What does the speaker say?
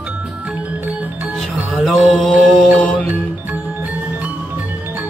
Shalom.